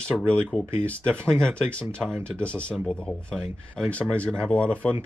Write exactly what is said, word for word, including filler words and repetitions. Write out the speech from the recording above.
Just a really cool piece. Definitely gonna take some time to disassemble the whole thing. I think somebody's gonna have a lot of fun.